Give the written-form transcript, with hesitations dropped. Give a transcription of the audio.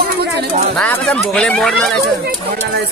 माको भोकले मर्नलाई छ।